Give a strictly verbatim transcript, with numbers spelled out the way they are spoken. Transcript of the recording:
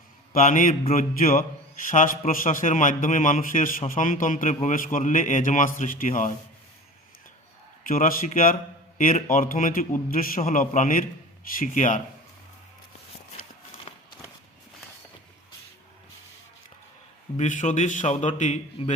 প্রাণীর বর্জ্য শ্বাস প্রশ্বাসের মাধ্যমে মানুষের শ্বসনতন্ত্রে প্রবেশ করলে এজমা সৃষ্টি হয়। চোরা শিকার এর অর্থনৈতিক উদ্দেশ্য হল প্রাণীর শিকার। বিশ্বদেশ শব্দটি।